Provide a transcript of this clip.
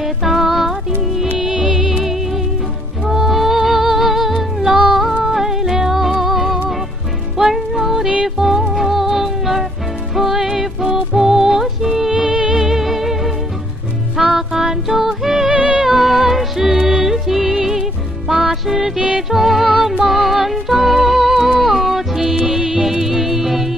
大地，春来了，温柔的风儿吹拂不息，擦干着黑暗世界，把世界装满朝气。